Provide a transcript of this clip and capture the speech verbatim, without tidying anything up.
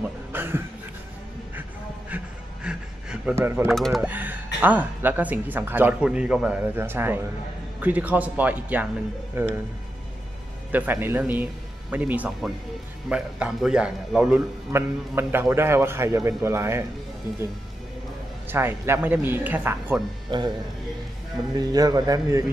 Batman Forever อ่าแล้วก็สิ่งที่สำคัญ จอร์จคลูนี่ก็มานะจ๊ะ ใช่ บอกเลย Critical Spoil อีกอย่างหนึ่ง เออ The Flash ในเรื่องนี้ไม่ได้มีสองคน ไม่ตามตัวอย่างอะเรารู้มันมันเดาได้ว่าใครจะเป็นตัวร้ายอะจริง ใช่ และไม่ได้มีแค่สามคน ๆ เออ มันมีเยอะกว่านั้นอีก